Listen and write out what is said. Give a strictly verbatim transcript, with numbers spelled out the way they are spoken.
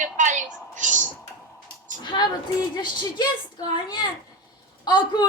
Palił. Aha, bo ty jedziesz trzydziestką, a nie. O kur...